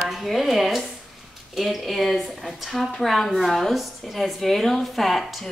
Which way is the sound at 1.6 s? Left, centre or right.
Centre.